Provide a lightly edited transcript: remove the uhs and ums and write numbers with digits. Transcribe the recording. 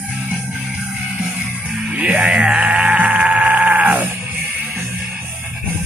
Yeah!